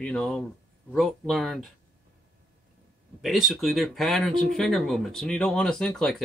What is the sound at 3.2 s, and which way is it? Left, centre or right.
Speech, centre.